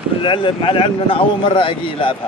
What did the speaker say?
مع العلم أنا أول مرة أجي إلى أبها.